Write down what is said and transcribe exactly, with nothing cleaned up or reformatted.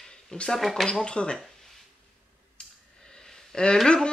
Donc ça pour quand je rentrerai. Euh, le bon.